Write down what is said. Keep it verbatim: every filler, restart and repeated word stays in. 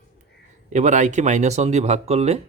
এবার আইকে minus one দিয়ে ভাগ করলে।